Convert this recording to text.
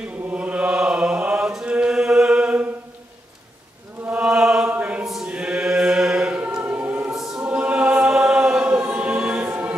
Curate, da pensiero.